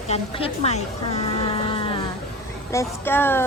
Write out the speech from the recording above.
กันคลิปใหม่ค่ะ Let's go.